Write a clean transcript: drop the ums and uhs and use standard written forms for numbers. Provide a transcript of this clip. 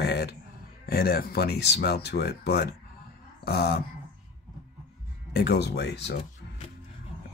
Had and that funny smell to it, but it goes away. So.